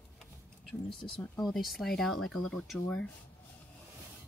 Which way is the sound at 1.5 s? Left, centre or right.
Centre.